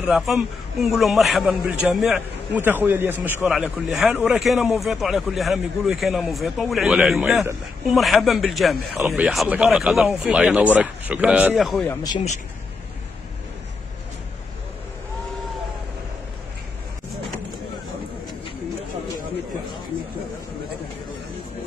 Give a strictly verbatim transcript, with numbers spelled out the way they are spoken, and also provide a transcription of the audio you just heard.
الرقم ونقول لهم مرحبا بالجميع. وانت خويا الياس مشكور على كل حال، وراه كاينه موفيطو على كل حال، يقولوا كاينه موفيطو والعلم لله، ومرحبا بالجميع. ربي يحفظك، بارك الله فيك، الله ينورك، شكرا يا خويا، ماشي مشكل.